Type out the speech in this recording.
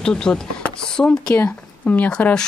Тут вот сумки у меня хорошо.